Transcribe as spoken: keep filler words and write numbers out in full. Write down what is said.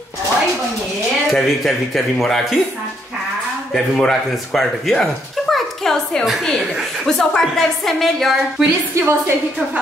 Oi, banheiro. Quer vir, quer vir, quer vir morar aqui? Sacada. Quer vir morar aqui nesse quarto aqui, ó? Que quarto que é o seu, filho? O seu quarto deve ser melhor. Por isso que você fica falando.